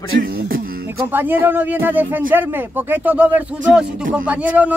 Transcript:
Mi compañero no viene a defenderme, porque esto es 2 versus 2. Si tu compañero no